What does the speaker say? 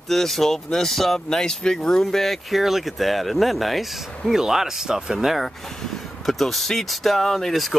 This, open this up, nice big room back here. Look at that, isn't that nice? You can get a lot of stuff in there. Put those seats down, they just go.